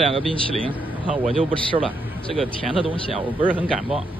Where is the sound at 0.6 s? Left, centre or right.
Centre.